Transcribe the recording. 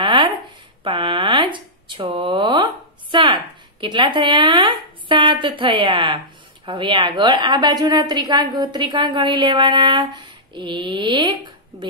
5, 6, 7. કેટલા થયા? 7 થયા. હવે આગળ આ બાજુના ત્રિકોણ ગણી લેવાના. 1,